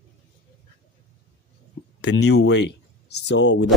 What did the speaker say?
The new way. So without